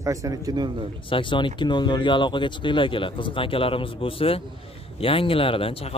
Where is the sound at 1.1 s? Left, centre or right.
Left.